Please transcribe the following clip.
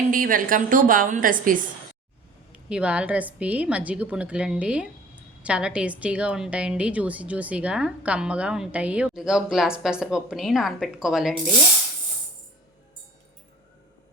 అండి, welcome to Bhavam recipes. ఇవాళ recipe మజ్జిగ పుణుకులండి. చాలా టేస్టీగా ఉంటాయండి, జ్యూసీ జ్యూసీగా కమ్మగా ఉంటాయి. ముందుగా ఒక గ్లాస్ పెసరపప్పుని నానపెట్టుకోవాలండి.